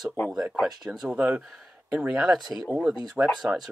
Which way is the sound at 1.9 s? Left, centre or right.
Centre.